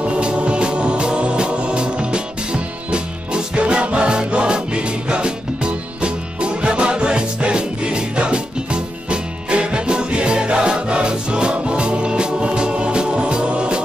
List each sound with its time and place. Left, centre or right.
0.0 s music: right